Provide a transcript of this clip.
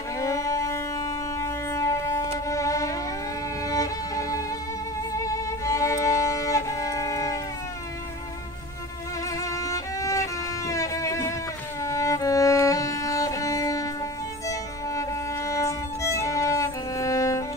(no speech)